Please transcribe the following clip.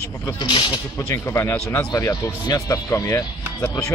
Po prostu w ten sposób podziękowania, że nas wariatów z miasta w Komie zaprosiła.